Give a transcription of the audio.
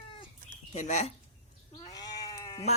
เห็นไหม